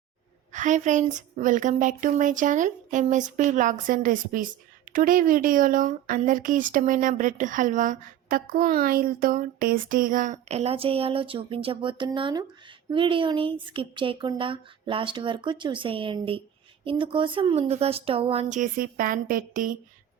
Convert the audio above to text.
Hi friends, welcome back to my channel MSP vlogs and recipes. Today వీడియోలో అందరికీ ఇష్టమైన bread halwa తక్కువ ఆయిల్తో టేస్టీగా ఎలా చేయాలో చూపించబోతున్నాను. వీడియోని స్కిప్ చేయకుండా లాస్ట్ వరకు చూసేయండి. ఇందుకోసం ముందుగా స్టవ్ ఆన్ చేసి ప్యాన్ పెట్టి.